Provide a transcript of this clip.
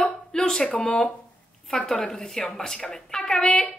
Lo usé como factor de protección, básicamente. Acabé.